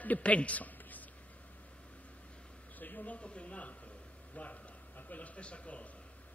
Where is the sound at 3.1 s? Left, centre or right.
Left.